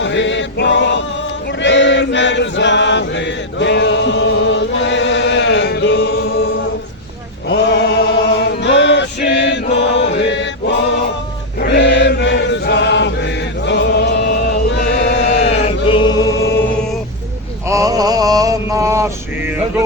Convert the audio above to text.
Попримерзали до леду, а наші ноги попримерзали до леду. А наші